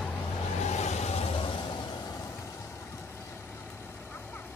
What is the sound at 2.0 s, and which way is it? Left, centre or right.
Vehicle, left.